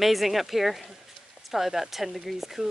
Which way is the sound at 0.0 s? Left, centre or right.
Centre.